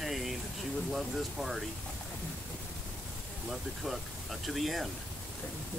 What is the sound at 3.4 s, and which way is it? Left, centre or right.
Speech, centre.